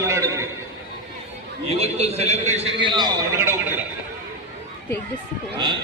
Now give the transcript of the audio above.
ಓಡಾಡಿದ್ರಿ. ಇವತ್ತು ಸೆಲೆಬ್ರೇಷನ್ಗೆ ಎಲ್ಲ ಹೊರಗಡೆ ಹೋಗ್ತೀರ. ತೆಗೆಸು.